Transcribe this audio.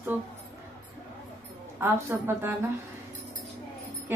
तो आप सब बताना।